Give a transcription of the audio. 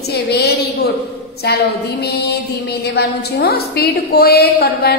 Very good. ચાલો, ધીમે ધીમે લેવાનું છે હો, સ્પીડ કોઈ કરવાનું.